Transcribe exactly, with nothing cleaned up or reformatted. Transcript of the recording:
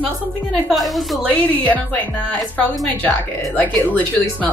Smelled something and I thought it was the lady, and I was like, nah, it's probably my jacket. Like, it literally smelled